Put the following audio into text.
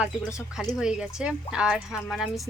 বালতিগুলো সব খালি হয়ে গেছে। আর মানে আমি।